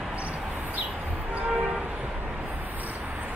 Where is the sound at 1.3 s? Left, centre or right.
Right.